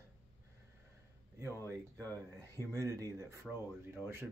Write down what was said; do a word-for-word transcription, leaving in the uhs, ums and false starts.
you know, like uh, humidity that froze. You know, it should.